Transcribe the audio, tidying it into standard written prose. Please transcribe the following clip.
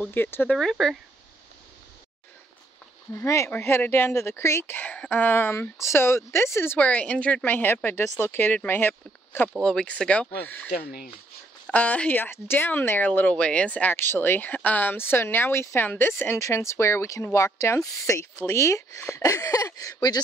We'll get to the river. All right, we're headed down to the creek. So this is where I injured my hip. I dislocated my hip a couple of weeks ago. Well, down there. Yeah, down there a little ways, actually. So now we found this entrance where we can walk down safely. We just